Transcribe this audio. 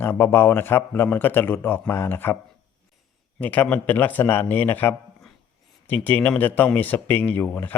เบาๆนะครับ แล้วมันก็จะหลุดออกมานะครับ นี่ครับมันเป็นลักษณะนี้นะครับ จริงๆนะมันจะต้องมีสปริงอยู่นะครับ